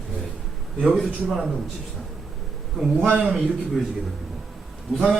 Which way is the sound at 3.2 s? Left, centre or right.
Centre.